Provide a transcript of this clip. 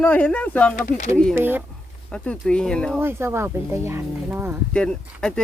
เนาะเห็นทั้งสองกับพี่ เห็น ตุ้ย เป็ด เอาตุ้ยตุ้ยเห็นแล้ว โอ้ยสว่างเป็นตะยานแท้เนาะ เจนไอ้